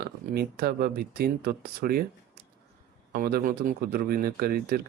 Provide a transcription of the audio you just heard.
মিথ্যা বা ভিত্তিহীন তথ্য ছড়িয়ে আমাদের মতন ক্ষুদ্র বিনিয়োগকারীদের।